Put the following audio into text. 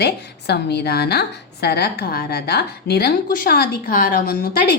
ಸಂವಿಧಾನ ಸರಕಾರದ ನಿರಂಕುಶಾಧಿಕಾರವನ್ನು ತಡೆ.